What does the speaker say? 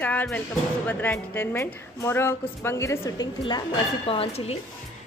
Welcome to Subhadra Entertainment. ମୋର କୁଷ୍ପଙ୍ଗୀରେ shooting ଥିଲା, ମୁଁ ଆସି ପହଞ୍ଚିଲି।